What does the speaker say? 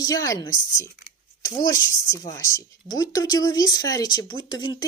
Діяльності, творчості вашій, будь то в діловій сфері, чи будь то в інтимній.